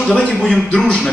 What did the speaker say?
Давайте будем дружно.